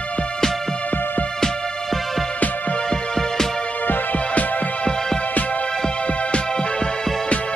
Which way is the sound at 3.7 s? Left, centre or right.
Left.